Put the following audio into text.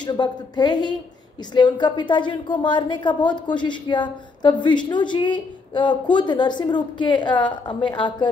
भक्त थे ही, इसलिए उनका पिताजी उनको मारने का बहुत कोशिश किया। तब विष्णु जी खुद नरसिंह रूप के में आकर।